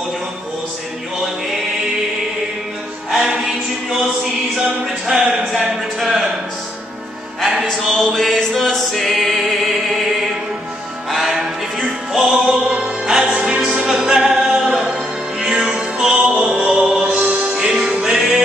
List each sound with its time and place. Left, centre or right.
3.1 s music: centre
5.0 s speech: centre
7.3 s music: centre
11.1 s music: centre
17.0 s music: right
17.6 s music: centre